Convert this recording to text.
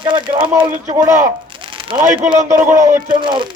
గ్రామాల నుంచి కూడా నాయకులందరూ కూడా వచ్చి ఉన్నారు.